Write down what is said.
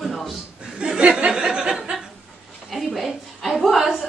Who knows? Anyway, I was